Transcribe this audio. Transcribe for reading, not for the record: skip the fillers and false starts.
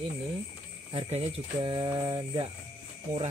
Ini harganya juga nggak murah.